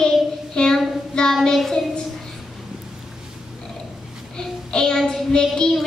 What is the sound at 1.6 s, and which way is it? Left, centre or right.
Child singing, centre.